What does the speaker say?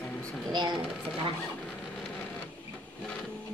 Et cetera.